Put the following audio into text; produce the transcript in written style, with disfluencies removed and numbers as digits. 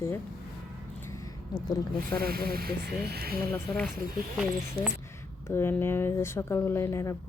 নতুন করে চারা বহাইতেছে, মেলা চারা আসলে বিক্রি হয়ে গেছে। তো এনে সকালবেলা এনে।